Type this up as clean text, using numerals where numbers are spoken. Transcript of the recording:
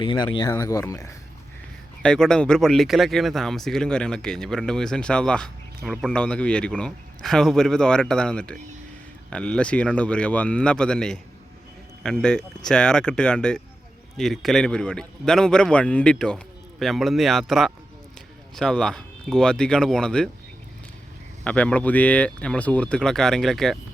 ഇങ്ങനെ ഇറങ്ങിയാന്നൊക്കെ പറഞ്ഞ്. ആയിക്കോട്ടെ, മൂപ്പര് പള്ളിക്കലൊക്കെയാണ് താമസിക്കലും കാര്യങ്ങളൊക്കെ. ഇനിയിപ്പോൾ 2-3 ദിവസം ഇൻഷാ അള്ളാ നമ്മളിപ്പോൾ ഉണ്ടാവുന്നൊക്കെ വിചാരിക്കണു. അപ്പോൾ മൂപ്പരിപ്പോൾ തോരട്ടതാണ്. എന്നിട്ട് നല്ല ക്ഷീണമുണ്ട് മൂപ്പർക്ക്. അപ്പോൾ വന്നപ്പോൾ തന്നെ രണ്ട് ചെയറൊക്കെ ഇട്ട് കണ്ട് ഇരിക്കലതിന് പരിപാടി. ഇതാണ് മൂപ്പരെ വണ്ടി കേട്ടോ. അപ്പോൾ നമ്മളിന്ന് യാത്ര ഇൻഷാ അള്ളാ ഗുവാഹത്തിക്കാണ് പോണത്. അപ്പോൾ നമ്മളെ പുതിയ നമ്മളെ സുഹൃത്തുക്കളൊക്കെ ആരെങ്കിലൊക്കെ.